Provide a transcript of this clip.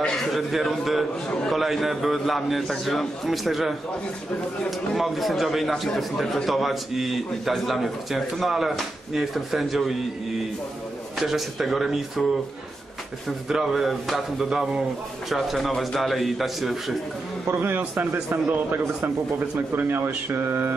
Myślę, że dwie rundy kolejne były dla mnie, także myślę, że mogli sędziowie inaczej to zinterpretować i dać dla mnie zwycięstwo, no ale nie jestem sędzią i cieszę się z tego remisu. Jestem zdrowy, wracam do domu, trzeba trenować dalej i dać siebie wszystko. Porównując ten występ do tego występu, powiedzmy, który miałeś